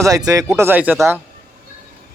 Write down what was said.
जायचंय, कुठं जायचं आता?